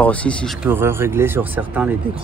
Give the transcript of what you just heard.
Aussi si je peux régler sur certains les décrochages.